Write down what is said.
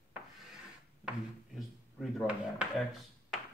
Let me just redraw that. X.